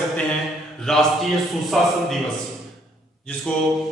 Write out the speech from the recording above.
सकते हैं राष्ट्रीय सुशासन दिवस, जिसको